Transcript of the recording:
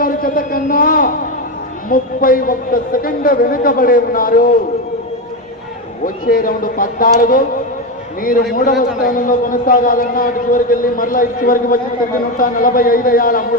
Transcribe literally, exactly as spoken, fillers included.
జత కన్నా ముప్పై ఒక్క సెకండ్ వెనుకబడి ఉన్నారు. వచ్చే రౌండ్ పద్నాలుగు. మీరు మూడవ స్థానంలో కొనసాగాలన్నా అటు చివరికి వెళ్ళి మరలా ఇటు చివరికి వచ్చి తిరిగి నూట నలభై ఐదు వేయాల.